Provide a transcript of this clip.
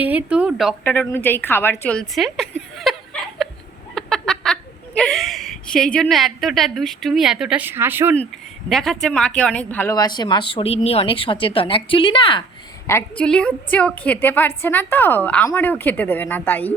যেহেতু ডক্টর অনুযায়ী খাবার চলছে, সেই জন্য এতটা দুষ্টুমি, এতটা শাসন দেখাচ্ছে। মাকে অনেক ভালোবাসে, মার শরীর নিয়ে অনেক সচেতন। অ্যাকচুয়ালি হচ্ছে ও খেতে পারছে না তো আমারও খেতে দেবে না, তাই।